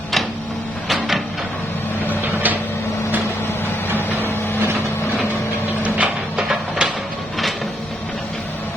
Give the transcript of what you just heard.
(no speech)